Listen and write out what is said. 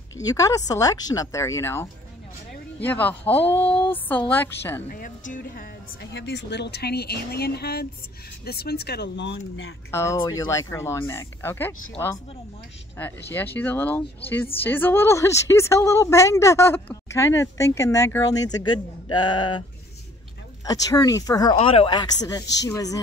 You got a selection up there, you know. I know, but I already You have a whole selection. I have dude heads. I have these little tiny alien heads. This one's got a long neck. Oh, you like her long neck. Okay. She looks a little mushed. Yeah, she's a little banged up. Kind of thinking that girl needs a good attorney for her auto accident she was in.